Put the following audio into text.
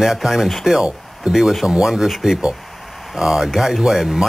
That time and still to be with some wondrous people. Guys who I admire.